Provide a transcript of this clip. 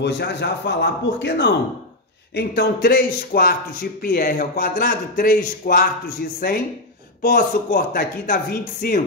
Vou já já falar por que não. Então, 3 quartos de πr ao quadrado, 3 quartos de 100, posso cortar aqui, dá 25.